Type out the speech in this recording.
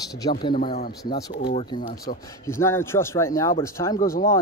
To jump into my arms, and that's what we're working on. So he's not going to trust right now, but as time goes along,